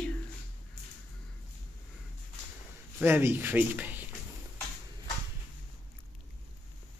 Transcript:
Very creepy.